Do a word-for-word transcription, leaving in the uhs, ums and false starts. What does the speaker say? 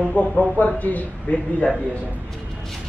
उनको प्रॉपर चीज़ भेज दी जाती है सर।